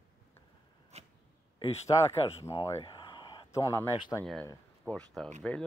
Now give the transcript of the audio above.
I šta da kažem, to nameštanje košta 2000.